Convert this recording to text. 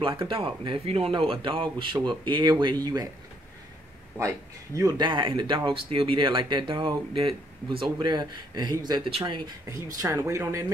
Like a dog. Now, if you don't know, a dog will show up everywhere you at. Like, you'll die and the dog still be there. Like that dog that was over there and he was at the train and he was trying to wait on that man.